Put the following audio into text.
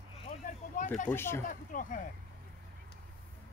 Wypuścił.